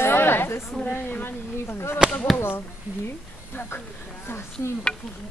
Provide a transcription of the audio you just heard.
To bolo. Sa s ním.